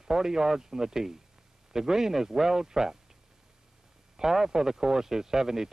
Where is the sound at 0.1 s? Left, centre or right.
Centre.